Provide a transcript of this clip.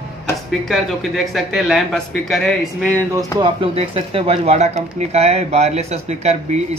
Speaker जो कि देख सकते हैं लैंप स्पीकर है। इसमें दोस्तों आप लोग देख सकते हैं बजवाड़ा कंपनी का है, वायरलेस स्पीकर भी।